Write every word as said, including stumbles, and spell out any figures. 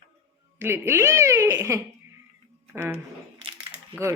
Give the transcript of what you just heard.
ಇಲ್ಲಿ ಇಲ್ಲಿ. ಹಾಂ, ಗುಡ್.